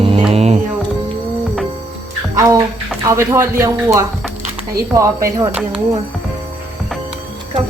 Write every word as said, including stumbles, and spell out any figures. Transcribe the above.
แดดเดียว เอาเอาไปทอดเลี้ยงวัวให้อีพอเอาไปทอดเลี้ยงวัว กับ